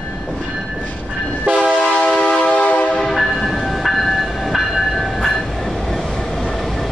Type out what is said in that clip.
(no speech)